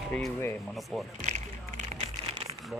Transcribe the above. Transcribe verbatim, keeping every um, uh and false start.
Three-way monopod.